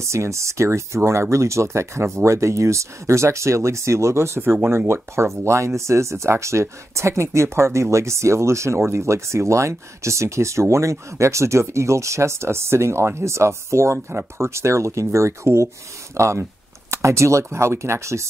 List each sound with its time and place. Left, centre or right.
0.0 s speech: right
4.4 s speech: right